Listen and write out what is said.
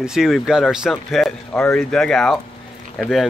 You can see we've got our sump pit already dug out, and then